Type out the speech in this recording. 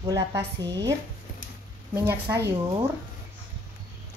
Gula pasir, minyak sayur.